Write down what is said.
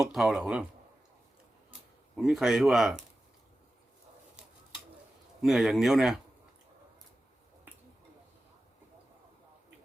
กเท่าแล้วนะ มันมีใครที่ว่า เนื้ออย่างเหนียวเนี่ย